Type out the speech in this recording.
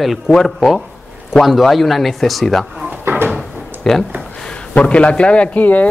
El cuerpo cuando hay una necesidad. ¿Bien? Porque la clave aquí es